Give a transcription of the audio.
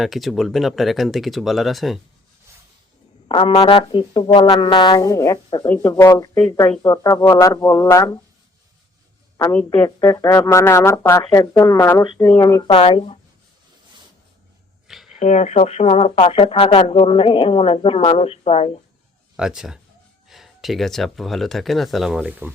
কিছু বলবেন? আপনার এখান থেকে কিছু বলার আছে? আমার আর কিছু বলার নাই, একটা এই যে বলতে যাই কথা বলার বললাম। আমি দেখতে মানে আমার পাশে একজন মানুষ নিয়ে আমি পাই, সে সবসময় আমার পাশে থাকার জন্য এমন একজন মানুষ পাই। আচ্ছা ঠিক আছে আপু, ভালো থাকেন, আসসালামু আলাইকুম।